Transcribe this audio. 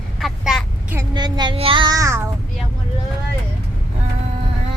คัตตะแคนนยาว เปียกหมดเลย